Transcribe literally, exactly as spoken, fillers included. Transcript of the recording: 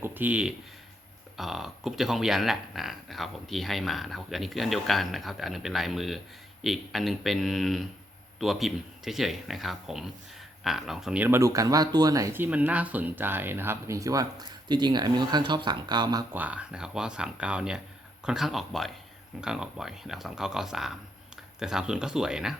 กลุ่มที่ กลุ่มเจ้าของวิยานแหละนะนะครับผมที่ให้มานะครับอันนี้คืออันเดียวกันนะครับ แต่อันนึงเป็นลายมืออีกอันนึงเป็น ตัวพิมพ์เฉยๆนะครับผม อ่ะลองตรงนี้เรามาดูกันว่าตัวไหนที่มันน่าสนใจนะครับผมคิดว่าจริงๆอ่ะมีค่อนข้างชอบ สามสิบเก้า มากกว่านะครับเพราะว่า สามสิบเก้า เนี่ยค่อนข้างออกบ่อยค่อนข้างออกบ่อยนะครับสามเก้าเก้าสาม แต่ สามสิบ ก็สวยนะ